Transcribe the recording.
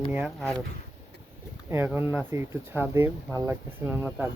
নিয়ে। আর এখন আছি একটু ছাদে, ভালো লাগতেছিল না তার।